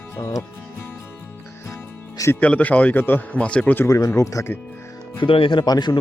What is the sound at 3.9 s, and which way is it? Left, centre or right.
Speech, left.